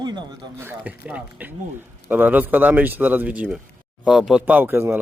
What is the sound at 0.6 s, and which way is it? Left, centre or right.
Speech, right.